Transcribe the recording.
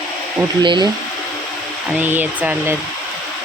उठलेले आणि हे चालले.